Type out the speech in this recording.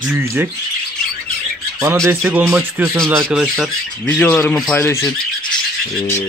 Büyüyecek. Bana destek olmak istiyorsanız arkadaşlar videolarımı paylaşın.